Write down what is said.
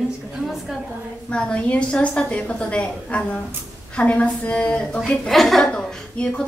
楽しかったです。まあ、優勝したということで、羽マスをゲットされたということ。